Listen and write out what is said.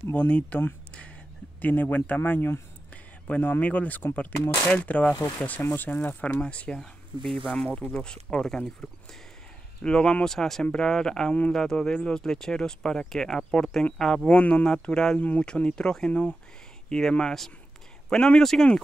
Bonito, tiene buen tamaño. Bueno amigos, les compartimos el trabajo que hacemos en la farmacia Viva Módulos Organifruit. Lo vamos a sembrar a un lado de los lecheros para que aporten abono natural, mucho nitrógeno y demás. Bueno amigos, sigan.